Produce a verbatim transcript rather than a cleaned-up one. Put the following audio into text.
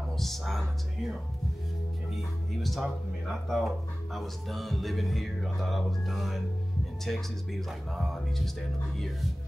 Almost silent to hear him. And he, he was talking to me, and I thought I was done living here. I thought I was done in Texas, but he was like, nah, I need you to stay another year.